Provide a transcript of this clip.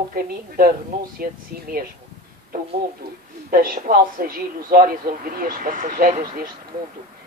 O caminho da renúncia de si mesmo, do mundo, das falsas e ilusórias alegrias passageiras deste mundo.